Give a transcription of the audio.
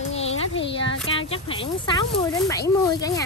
Ngàn thì cao chắc khoảng 60 đến 70 cả nhà.